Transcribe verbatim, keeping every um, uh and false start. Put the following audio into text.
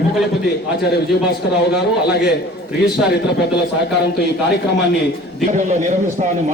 ఉపకులపతి ఆచార్య విజయభాస్కర్ రావు గారు, అలాగే రిజిస్ట్రార్, ఇతర పెద్దల సహకారంతో ఈ కార్యక్రమాన్ని దీనిలో నిర్వహిస్తామని.